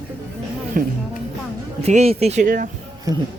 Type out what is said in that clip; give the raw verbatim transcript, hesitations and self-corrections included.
Sige, t-shirt na lang.